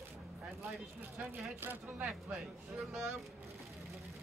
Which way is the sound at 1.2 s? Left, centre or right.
Right.